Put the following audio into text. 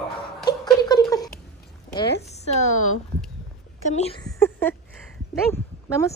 Ay, corre, corre, corre. Eso. Camina. Ven, vamos.